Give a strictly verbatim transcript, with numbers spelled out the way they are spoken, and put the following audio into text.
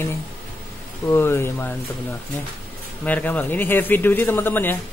Ini. Wih, mantep nih. Nih, merek Camel. Ini heavy duty teman-teman ya.